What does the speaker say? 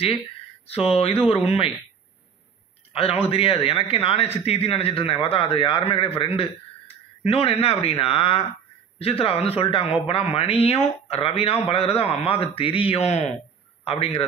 So இது ஒரு உண்மை, அது நமக்கு தெரியாது. எனக்கே நானே சித்தி சித்தி நினச்சிட்டு இருந்தேன், பார்த்தா அது யாருமே கிடையாது, ஃப்ரெண்டு. இன்னொன்று என்ன அப்படின்னா, விசித்ரா வந்து சொல்லிட்டாங்க ஓப்பனாக, மணியும் ரவீனாவும் பழகுறது அவங்க அம்மாவுக்கு தெரியும் அப்படிங்கிறது.